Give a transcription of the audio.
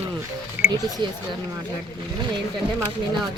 డిటిసిఎస్ గారిని మాట్లాడుతున్నాను. ఏంటంటే మాకు నిన్న.